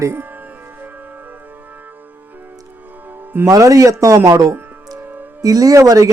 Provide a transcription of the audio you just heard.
ಮರಳಿ ಯತ್ನವ ಮಾಡು. ಇಲ್ಲಿಯವರೆಗೆ.